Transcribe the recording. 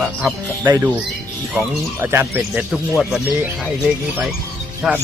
ครับได้ดูของอาจารย์เป็ดเด็ดทุกงวดวันนี้ให้เลขนี้ไป ถ้า